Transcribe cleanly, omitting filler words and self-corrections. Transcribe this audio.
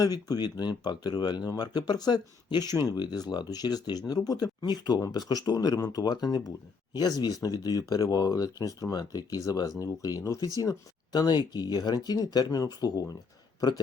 Відповідно, імпакт торгівельної марки Parkside, якщо він вийде з ладу через тиждень роботи, ніхто вам безкоштовно ремонтувати не буде. Я, звісно, віддаю перевагу електроінструменту, який завезений в Україну офіційно та на який є гарантійний термін обслуговування. Проте